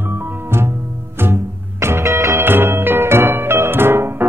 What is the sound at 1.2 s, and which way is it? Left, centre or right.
Music, right.